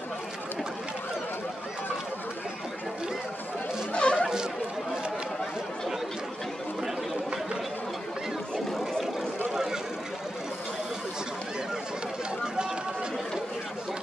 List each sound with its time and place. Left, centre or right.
3.9 s a sound: left
8.7 s vehicle: centre
9.5 s vehicle: centre